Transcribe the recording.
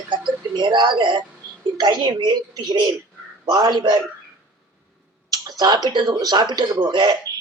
கர்த்தருக்கு நேராக என் கையை உயர்த்துகிறேன். வாலிபர் சாப்பிட்டது போக.